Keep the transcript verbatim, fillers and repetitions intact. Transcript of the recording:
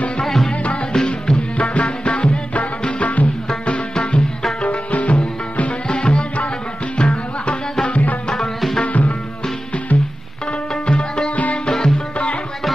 (no speech)